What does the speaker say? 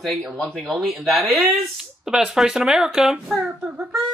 Thing and one thing only, and that is the best price in America.